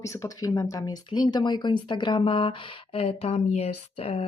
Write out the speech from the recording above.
Opisu pod filmem, tam jest link do mojego Instagrama, tam jest